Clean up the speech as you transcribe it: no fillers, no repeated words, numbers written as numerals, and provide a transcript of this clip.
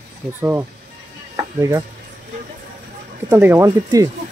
200 देगा। कितना देगा? 150।